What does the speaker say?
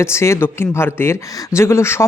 রয়েছে দক্ষিণ ভারতের, যেগুলো।